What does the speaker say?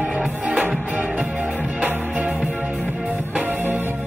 (no speech)